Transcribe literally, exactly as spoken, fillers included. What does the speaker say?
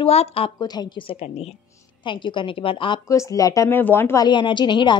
शुरुआत आपको thank you से करनी है। Thank you करने के बाद आपको इस लेटर में वांट वाली एनर्जी नहीं डालनी।